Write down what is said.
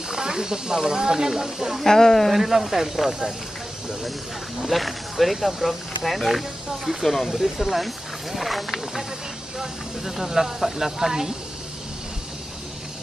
This is the flower of vanilla. Oh. Very long time process. Like, where you come from? France? Switzerland. Switzerland. This is La Vanille.